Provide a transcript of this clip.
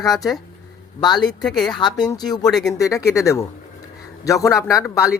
আছে বালির থেকে হাফ ইঞ্চি উপরে কিন্তু এটা কেটে দেব। যখন আপনার বালি।